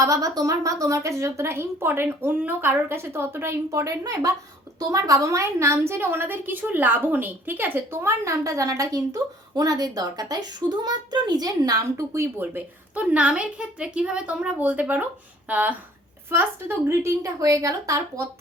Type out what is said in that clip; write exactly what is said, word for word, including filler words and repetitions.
বাবা বা তোমার মা তোমার কাছে যতটা ইম্পর্টেন্ট, অন্য কারোর কাছে তো অতটা ইম্পর্টেন্ট নয়, বা তোমার বাবা মায়ের নাম জেনে ওনাদের কিছু লাভও নেই, ঠিক আছে? তোমার নামটা জানাটা কিন্তু ওনাদের দরকার, তাই শুধুমাত্র নিজের নামটুকুই বলবে। তো নামের ক্ষেত্রে কিভাবে তোমরা বলতে পারো? ফার্স্ট তো গ্রিটিংটা হয়ে গেল, তারপর।